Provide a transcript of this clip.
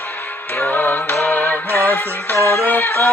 영원하신 거룩.